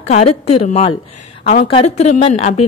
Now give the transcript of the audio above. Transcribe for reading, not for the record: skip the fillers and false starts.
கருத்திருமால். அவன் கருத்திருமன்.